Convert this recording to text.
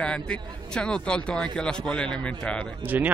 Ci hanno tolto anche la scuola elementare. Geniale.